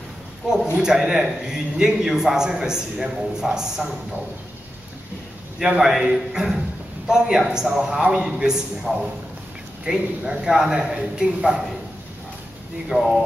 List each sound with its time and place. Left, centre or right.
0.7 s a man's voice: centre
5.6 s a man's voice: centre
9.8 s a man's voice: centre
12.9 s a man's voice: centre